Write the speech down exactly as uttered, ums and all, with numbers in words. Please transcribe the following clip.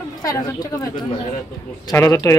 চার হাজার টাকা বেতন। চার হাজার টাকা।